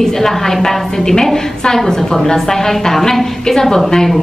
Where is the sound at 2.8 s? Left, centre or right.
Centre.